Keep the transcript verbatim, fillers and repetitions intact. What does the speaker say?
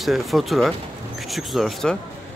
İşte fatura küçük zarfta.